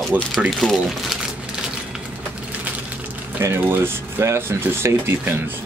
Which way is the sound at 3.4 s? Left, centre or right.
Right.